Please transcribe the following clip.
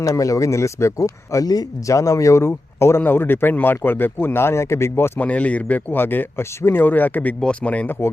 ಮೇಲೆ ಹೋಗಿ ನಿಲ್ಲಿಸಬೇಕು. ಅಲ್ಲಿ ಜಾಹ್ನವಿಯವರು ಅವರನ್ನು ಅವರು ಡಿಪೆಂಡ್ ಮಾಡ್ಕೊಳ್ಬೇಕು. ನಾನು ಯಾಕೆ ಬಿಗ್ ಬಾಸ್ ಮನೆಯಲ್ಲಿ ಇರಬೇಕು, ಹಾಗೆ ಅಶ್ವಿನಿ ಅವರು ಯಾಕೆ ಬಿಗ್ ಬಾಸ್ ಮನೆಯಿಂದ ಹೋಗಬೇಕು.